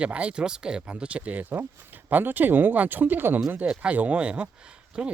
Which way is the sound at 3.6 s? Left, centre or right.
Centre.